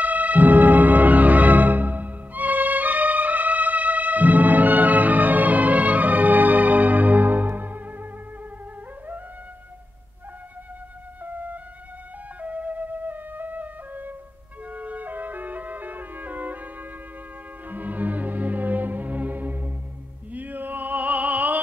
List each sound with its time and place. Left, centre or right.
0.0 s music: right
11.2 s music: right
20.3 s opera: right